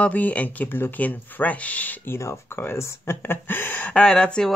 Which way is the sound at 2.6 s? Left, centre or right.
Left.